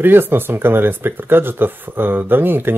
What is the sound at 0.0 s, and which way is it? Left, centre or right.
Speech, right.